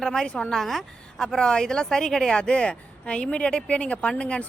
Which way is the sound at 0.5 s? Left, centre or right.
Centre.